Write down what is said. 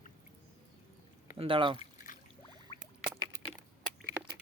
দাঁড়াও।